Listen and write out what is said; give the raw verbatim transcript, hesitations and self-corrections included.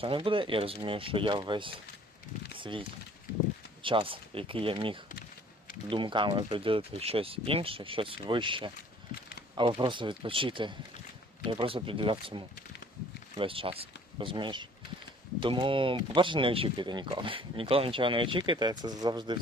Не буде. Я розумію, що я весь свій час, який я міг думками приділити щось інше, щось вище, або просто відпочити, я просто приділяв цьому весь час. Розумієш? Тому, по-перше, не очікуйте ніколи. Ніколи нічого не очікуйте, це завжди.